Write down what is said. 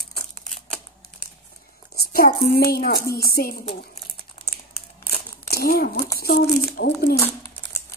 This pack may not be savable. Damn, what's all these opening?